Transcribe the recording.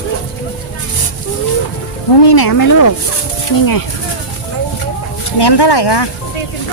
หนูมีแหนมไหมลูก นี่ไง แหนมเท่าไหร่คะ